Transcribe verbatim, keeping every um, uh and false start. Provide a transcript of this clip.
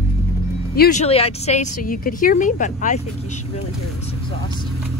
Usually I'd say so you could hear me, but I think you should really hear this exhaust.